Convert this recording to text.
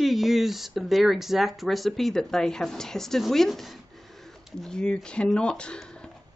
You use their exact recipe that they have tested with, you cannot